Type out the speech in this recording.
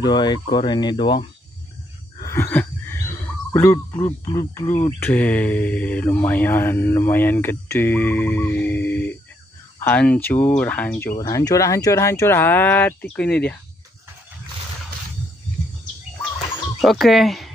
Dua ekor ini doang. Belut, belut, belut, belut. Lumayan, lumayan gede. Hancur, hancur, hancur, hancur, hancur hatiku ini dia. Oke.